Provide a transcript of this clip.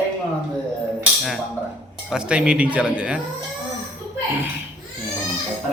வந்து பண்றேன். First time eating challenge.